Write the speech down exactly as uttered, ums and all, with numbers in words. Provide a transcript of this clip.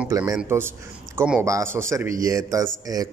Complementos como vasos, servilletas, eh,